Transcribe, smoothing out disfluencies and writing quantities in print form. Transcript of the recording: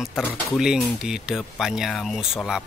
Terguling di depannya musola.